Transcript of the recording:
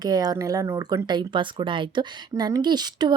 ಅವ್ರನ್ನೆಲ್ಲ ನೋಡ್ಕೊಂಡು time pass ಕೂಡ ಆಯಿತು. ನನಗೆ ಇಷ್ಟವಾದ.